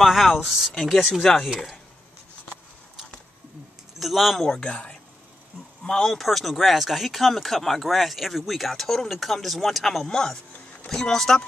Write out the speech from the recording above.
My house, and guess who's out here? The lawnmower guy. My own personal grass guy. He come and cut my grass every week. I told him to come this one time a month, but he won't stop.